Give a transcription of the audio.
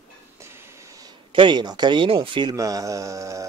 Carino, carino, un film.